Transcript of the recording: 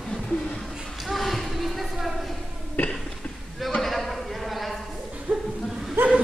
Ay, tuviste suerte. Luego le da por tirar balazos.